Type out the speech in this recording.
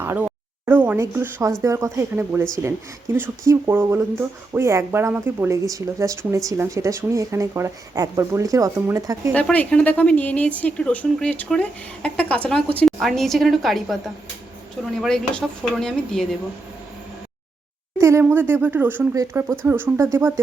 আরও অনেকগুলো সস দেওয়ার কথা এখানে বলেছিলেন, কিন্তু কী করবো বলুন তো, ওই একবার আমাকে বলে গেছিলো, জাস্ট শুনেছিলাম, সেটা শুনি এখানে করা। একবার বললে কি অত মনে থাকে। তারপরে এখানে দেখো আমি নিয়ে নিয়েছি একটু রসুন গ্রেট করে, একটা কাঁচা লঙ্কা কুচি, আর নিয়েছি এখানে একটু কারি পাতা। চলুন এবার এগুলো সব ফোড়নে আমি দিয়ে দেবো। তেলের মধ্যে দেবো একটু রসুন গ্রেট করে, প্রথমে রসুনটা দেবো।